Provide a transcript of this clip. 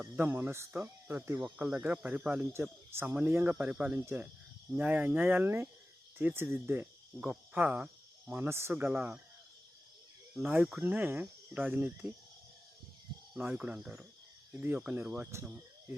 పెద్ద మనసుతో ప్రతి ఒక్కరి దగ్గర పరిపాలించే, సమనీయంగా పరిపాలించే, న్యాయ అన్యాయాల్ని తీర్చిదిద్దే గొప్ప మనస్సు గల నాయకుడినే రాజనీతి నాయకుడు అంటారు. ఇది ఒక నిర్వచనం.